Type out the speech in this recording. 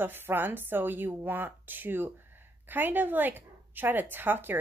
The front, so you want to kind of like try to tuck your